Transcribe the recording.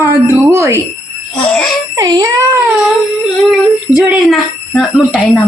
അത് പോയി. അയ്യോ, ഇവിടെ ഇരുന്നാ മുട്ടായി.